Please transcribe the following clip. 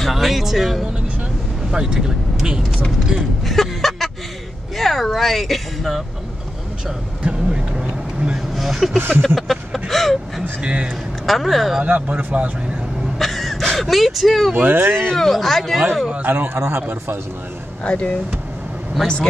Nah, I ain't gonna lie, Me too. Nigga, I probably take it like me or something. Yeah, right. I'm not. I'm gonna try. I'm gonna cry. I'm scared. I'm gonna. I got butterflies right now, bro. Me too. What? Me too. I do. What? I don't have butterflies in my life. I do. I'm scared.